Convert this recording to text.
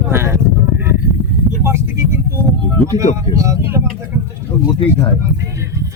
হ্যাঁ। দুপাশ থেকে কিন্তু গুটি তো গুটি খায়।